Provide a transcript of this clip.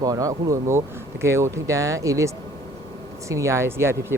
ပေါ့နော်အခုလိုမျိုးတကယ်ကိုထိပ်တန်း A list senior တွေဆီကဖြစ်ဖြစ်။